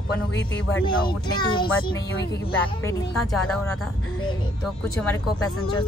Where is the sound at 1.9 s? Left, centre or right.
Left.